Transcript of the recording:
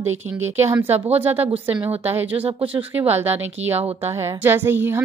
देखेंगे कि हमजा बहुत ज्यादा गुस्से में होता है, जो सब कुछ उसकी वालदा ने किया होता है। जैसे ही हम